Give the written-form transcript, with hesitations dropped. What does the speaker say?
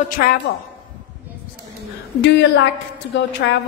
Travel. Do you like to go travel?